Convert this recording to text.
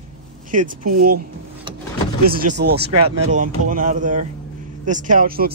Kids pool. This is just a little scrap metal I'm pulling out of there. This couch looks